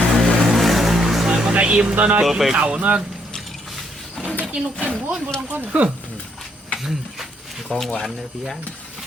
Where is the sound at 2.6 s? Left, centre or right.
Right.